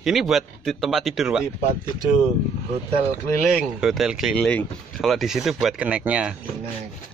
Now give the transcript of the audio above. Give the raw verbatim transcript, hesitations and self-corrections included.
Ini buat tempat tidur, Pak. Tempat tidur, hotel keliling. Hotel keliling. Kalau di situ buat keneknya. Kenek.